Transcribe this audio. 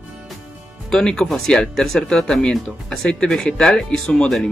Tónico facial, tercer tratamiento, aceite vegetal y zumo de limón.